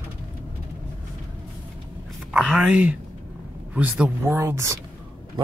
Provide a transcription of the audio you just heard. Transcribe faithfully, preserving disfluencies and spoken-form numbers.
If I was the world's